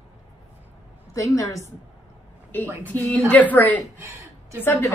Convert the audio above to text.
thing, there's 18 different subdivisions.